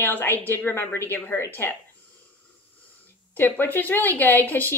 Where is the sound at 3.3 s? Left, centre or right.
Left.